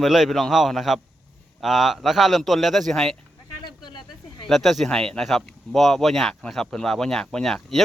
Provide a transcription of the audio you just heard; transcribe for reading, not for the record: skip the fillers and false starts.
ไปเลยพี่น้องเฮานะครับ ราคาเริ่มต้นแล้วแต่สิให้ ราคาเริ่มต้นแล้วแต่สิให้ แล้วแต่สิให้นะครับบ่ยากนะครับเพิ่นว่าบ่ยากบ่ยากอีก